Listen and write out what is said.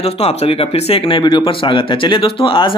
दोस्तों, आप सभी का फिर से एक नए वीडियो पर स्वागत है। चलिए दोस्तों, आज।